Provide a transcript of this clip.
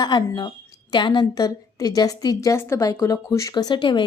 आणणं, त्यानंतर ते जास्तीत जास्त बायकोला खुश कसं ठेवायचं.